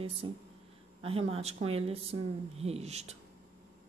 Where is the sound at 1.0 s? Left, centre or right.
Right.